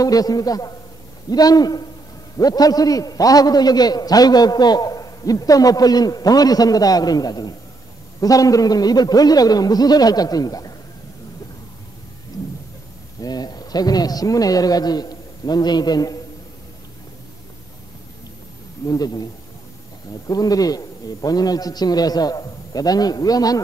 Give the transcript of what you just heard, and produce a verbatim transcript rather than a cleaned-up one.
했습니까? 이런 못할 소리 다 하고도 여기에 자유가 없고 입도 못 벌린 벙어리 선거다 그럽니다. 지금. 그 사람들은 그러면 입을 벌리라 그러면 무슨 소리 할 작정입니까? 예, 최근에 신문에 여러 가지 논쟁이 된 문제 중에 그분들이 본인을 지칭을 해서 대단히 위험한.